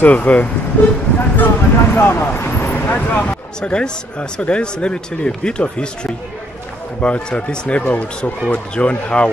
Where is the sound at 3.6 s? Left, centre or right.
Centre.